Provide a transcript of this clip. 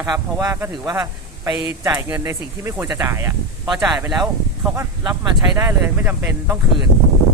นะครับ เพราะว่าก็ถือว่าไปจ่ายเงินในสิ่งที่ไม่ควรจะจ่ายอ่ะ พอจ่ายไปแล้วเขาก็รับมาใช้ได้เลย ไม่จำเป็นต้องคืน